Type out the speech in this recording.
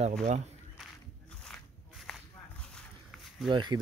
4. זו היחידה.